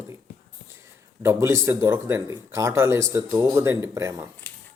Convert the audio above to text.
డబ్బులు ఇస్తే దొరకదండి, కాటాలు వేస్తే తోగదండి ప్రేమ.